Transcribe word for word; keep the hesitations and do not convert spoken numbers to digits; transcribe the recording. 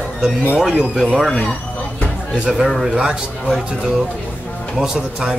The more you'll be learning. It's a very relaxed way to do. Most of the time.